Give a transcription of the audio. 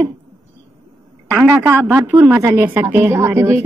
टांगा का भरपूर मजा ले सकते हैं हमारे ओर से।